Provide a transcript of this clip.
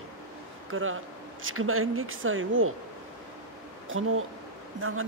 から千曲演劇祭をこの長